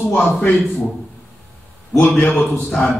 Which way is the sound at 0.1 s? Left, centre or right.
Left.